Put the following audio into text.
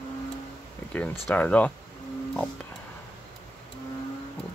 Again, start it off. Up.